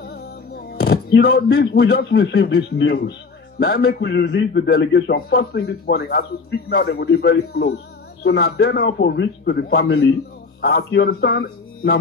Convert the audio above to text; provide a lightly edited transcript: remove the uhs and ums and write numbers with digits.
You know, we just received this news. Na in mek wi rilis di delegation first thing this morning. As we speak now, dɛn go de very close. So na dɛn naw fɔ rich to di famili. I kin ɔndastand na